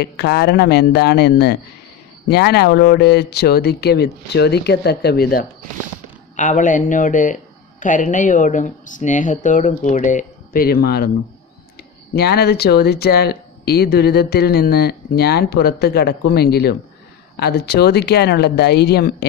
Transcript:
കാരണമെന്താണെന്ന് ഞാൻ അവളോട് ചോദിക്കത്തക്ക വിധം അവൾ എന്നോട് കരുണയോടും സ്നേഹത്തോടും കൂടെ പെരുമാറുന്നു. ഞാനത് ചോദിച്ചാൽ ഈ ദുരിതത്തിൽ നിന്ന് ഞാൻ പുറത്ത് കടക്കുമെങ്കിലും അത് ചോദിക്കാനുള്ള ധൈര്യം.